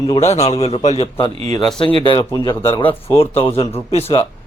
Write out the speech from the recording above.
పుంజు కూడా 4000 రూపాయలు చెప్తున్నారు. ఈ రసంగి డేగ పుంజు యొక్క ధర కూడా 4000 రూపీస్గా.